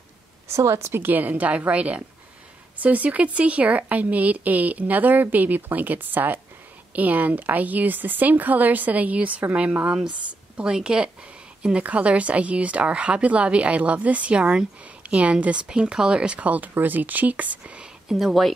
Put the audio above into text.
So let's begin and dive right in. So as you can see here, I made another baby blanket set, and I used the same colors that I used for my mom's blanket. And the colors I used are Hobby Lobby I Love This Yarn, and this pink color is called Rosy Cheeks, and the white